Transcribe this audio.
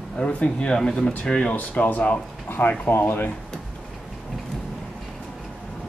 Everything here, I mean, the material spells out high quality.